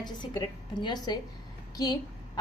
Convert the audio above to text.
Secret म्हणजे असे की.